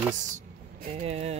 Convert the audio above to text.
And